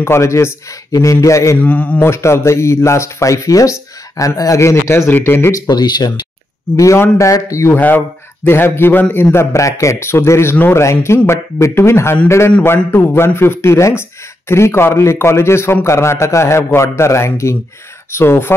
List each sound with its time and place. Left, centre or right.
0.0 s speech: left
1.6 s a man's voice: centre
2.0 s speech: left
5.5 s speech: left
7.0 s speech: left
7.7 s a man's voice: left